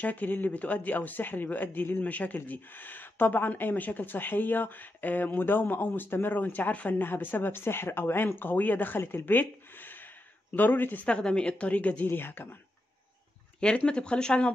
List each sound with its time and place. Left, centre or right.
0.0 s speech: left
11.1 s a woman's voice: centre
12.1 s speech: left
13.6 s a woman's voice: centre